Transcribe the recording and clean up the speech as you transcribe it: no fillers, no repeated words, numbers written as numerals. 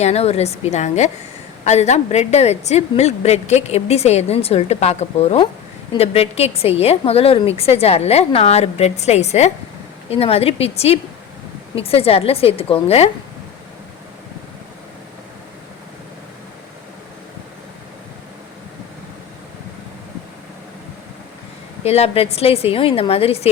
ஒரு ரெசிபி தாங்க. அதுதான் ப்ரெட்டை வச்சு milk bread cake எப்படி செய்யறதுன்னு சொல்லிட்டு பார்க்க போகிறோம். இந்த பிரெட் கேக் செய்ய முதல்ல ஒரு மிக்சர் ஜாரில் நான் 6 பிரெட் ஸ்லைஸை இந்த மாதிரி பிச்சு மிக்சர் ஜாரில் சேர்த்துக்கோங்க. எல்லா பிரெட் ஸ்லைஸையும் இந்த மாதிரி.